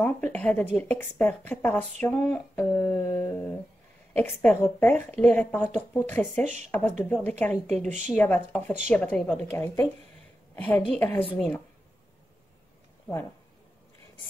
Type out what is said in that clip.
هذا ديال Expert Préparation، Expert Repair lait réparateur peau très sèche à base de beurre de karité، de shea butter، en fait shea butter، beurre de karité. هادي راه زوينة، voilà.